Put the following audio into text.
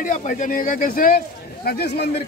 पहचानिएगा कैसे ना, जिस मंदिर।